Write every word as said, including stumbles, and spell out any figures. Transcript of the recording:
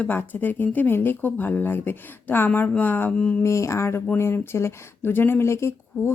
বাচ্চাদের কিন্তু মেনলি খুব ভালো লাগবে। তো আমার মেয়ে আর বোনের ছেলে দুজনে মিলে কি খুব।